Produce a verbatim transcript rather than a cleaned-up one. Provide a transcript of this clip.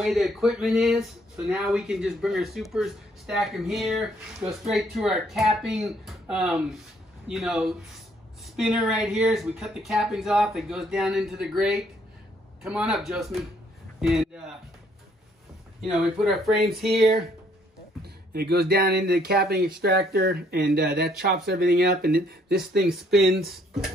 Way the equipment is, so now we can just bring our supers, stack them here, go straight to our capping, um, you know, spinner right here. So we cut the cappings off, it goes down into the grate. Come on up, Josman. And, uh, you know, we put our frames here, and it goes down into the capping extractor, and uh, that chops everything up, and it, this thing spins.